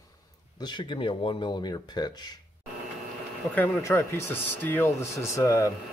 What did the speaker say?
This should give me a 1 millimeter pitch. Okay, I'm going to try a piece of steel. This is